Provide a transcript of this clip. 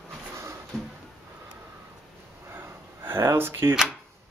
Housekeeping.